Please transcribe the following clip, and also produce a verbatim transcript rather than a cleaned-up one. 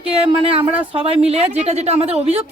কে মানে আমরা সবাই মিলে যেটা যেটা আমাদের অভিযোগ।